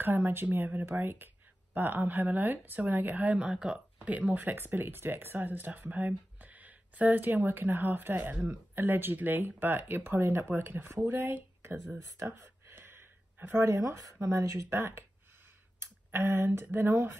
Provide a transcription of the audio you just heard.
Can't imagine me having a break, but I'm home alone. So when I get home, I've got a bit more flexibility to do exercise and stuff from home. Thursday, I'm working a half day, allegedly, but you'll probably end up working a full day because of the stuff. And Friday, I'm off. My manager's back. And then I'm off.